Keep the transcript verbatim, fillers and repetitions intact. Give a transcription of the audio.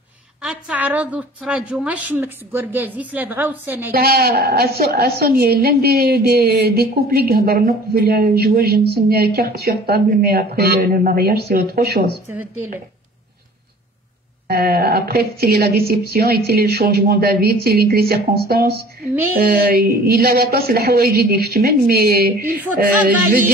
Ad teɛreḍ ur tettraǧu acemma seg urgaz-is, ladɣa ussan-agi. A Sonia, llan des, des, des couples i ihedren uqbel jwaj-nsen carte sur table, mais après le, le mariage, c'est autre chose. Tbeddel. Euh, après, tettili la déception, yettili le changement d'avis, ttilint les circonstances. Mais il a waṭas n leḥwayeǧ i d-ikeččmen, mais il faut je veux dire.